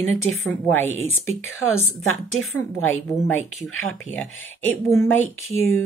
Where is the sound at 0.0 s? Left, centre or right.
Left.